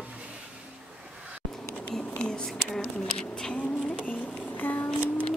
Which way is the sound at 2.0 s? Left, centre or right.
Left.